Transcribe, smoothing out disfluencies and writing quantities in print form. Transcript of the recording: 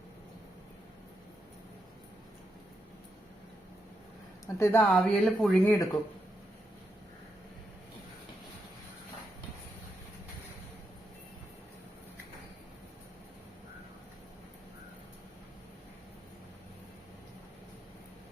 എന്നിട്ട് ഇത് ആവിയിൽ പുഴുങ്ങിയെടുക്കും.